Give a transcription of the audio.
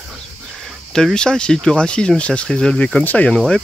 T'as vu ça? Si le racisme, ça se résolvait comme ça, il n'y en aurait